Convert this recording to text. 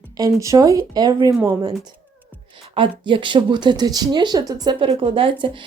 Enjoy every moment. А якщо бути точніше, то це перекладається.